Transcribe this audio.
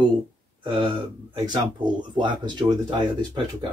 Example of what happens during the day at this petrol garage.